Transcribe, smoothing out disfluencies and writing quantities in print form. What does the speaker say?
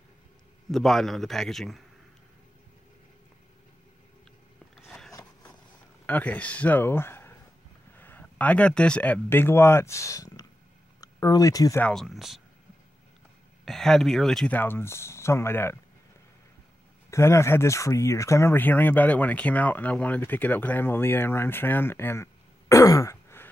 The bottom of the packaging. Okay, so I got this at Big Lots early 2000s. It had to be early 2000s, something like that. Because I know I've had this for years. Because I remember hearing about it when it came out, and I wanted to pick it up because I am a LeAnn Rimes fan, and